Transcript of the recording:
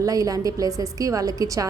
ఇలాంటి ప్లేసెస్కి వాళ్ళకి చాలా.